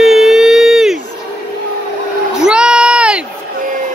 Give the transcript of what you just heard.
Drive!